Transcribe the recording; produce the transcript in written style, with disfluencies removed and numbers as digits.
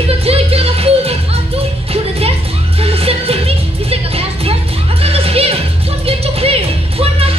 You kill a fool, 'cause I do to the death. From the step to me, you take a last breath. I got the skill, come get your pill. Run out.